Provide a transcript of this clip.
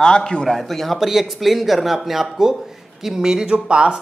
आ क्यों रहा है। तो यहाँ पर ये एक्सप्लेन करना अपने आप को कि मेरी जो पास्ट।